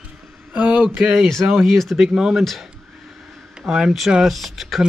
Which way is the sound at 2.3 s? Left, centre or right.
Centre.